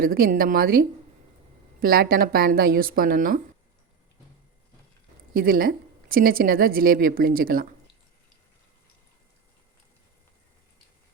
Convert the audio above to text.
இதுக்கு இந்த மாதிரி ஃப்ளாட்டான பேன் தான் யூஸ் பண்ணணும். இதில் சின்ன சின்னதாக ஜிலேபியை பிழிஞ்சிக்கலாம்.